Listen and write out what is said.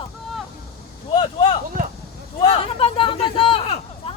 좋아, 좋아. 좋아. 한 번 더, 한 번 더.